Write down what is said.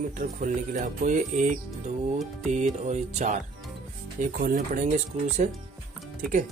Metre खोलने के लिए आपको ये 1 2 3 और ये 4 ये खोलने पड़ेंगे स्क्रू से, ठीक है।